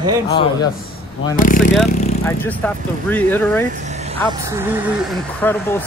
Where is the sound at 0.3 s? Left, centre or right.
Centre.